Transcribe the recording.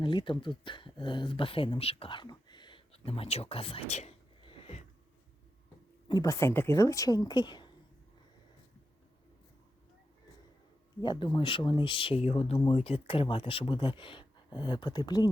Літом тут з басейном шикарно. Тут нема чого казати. І басейн такий величенький. Я думаю, що вони ще його думають відкривати, що буде потепління.